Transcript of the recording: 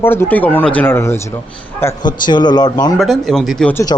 পরে দুটোই governor general হয়েছিল। এক হলো লর্ড মাউন্টব্যাটেন এবং দ্বিতীয় হচ্ছে।